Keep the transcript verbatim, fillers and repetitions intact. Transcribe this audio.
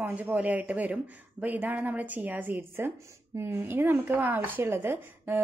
Sponge പോലെയായിട്ട് വരും. അപ്പോൾ ഇതാണ് നമ്മുടെ ചിയാ സീഡ്സ്. ഇനി നമുക്ക് ആവശ്യമുള്ളത്.